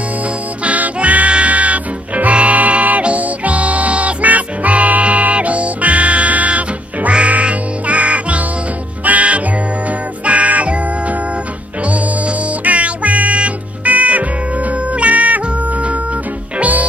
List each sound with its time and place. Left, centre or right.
0.7 s music: right
12.6 s music: right